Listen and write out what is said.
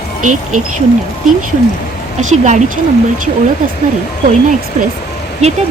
11030 अशी गाडीच्या नंबरची ओळख असणारी कोयना एक्सप्रेस येत्या.